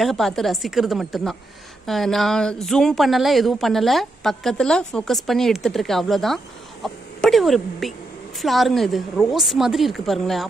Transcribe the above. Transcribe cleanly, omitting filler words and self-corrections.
அழகை பார்த்து ரசிக்கிறது மட்டும்தான். நான் ஜூம் பண்ணலை, எதுவும் பண்ணலை, பக்கத்தில் ஃபோக்கஸ் பண்ணி எடுத்துட்டு இருக்கேன், அவ்வளோதான். அப்படி ஒரு பிக் ஃப்ளாருங்க இது, ரோஸ் மாதிரி இருக்கு பாருங்களேன்.